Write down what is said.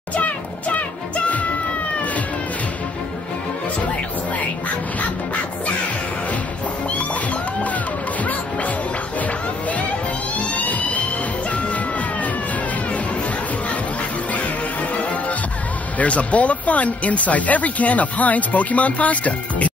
There's a bowl of fun inside every can of Heinz Pokemon Pasta.